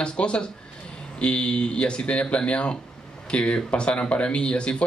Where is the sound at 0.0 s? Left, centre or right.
Left.